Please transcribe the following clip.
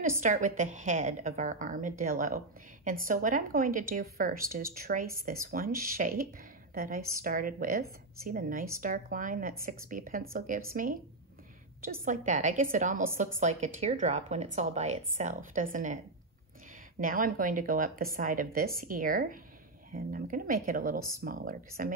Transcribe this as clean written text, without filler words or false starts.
Going to start with the head of our armadillo. And so what I'm going to do first is trace this one shape that I started with. See the nice dark line that 6B pencil gives me? Just like that. I guess it almost looks like a teardrop when it's all by itself, doesn't it? Now I'm going to go up the side of this ear, and I'm going to make it a little smaller because I'm